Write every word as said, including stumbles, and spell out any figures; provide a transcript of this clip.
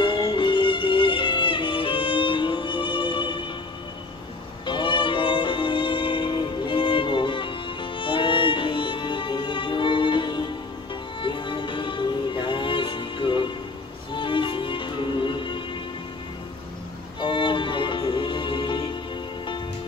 ているよ。思い出も感じてように、指出しくしく思い。